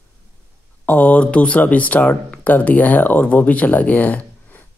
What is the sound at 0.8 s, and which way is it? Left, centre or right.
Speech, centre.